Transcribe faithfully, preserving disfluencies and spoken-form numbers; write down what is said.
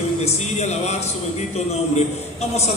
Bendecir y alabar su bendito nombre. Vamos a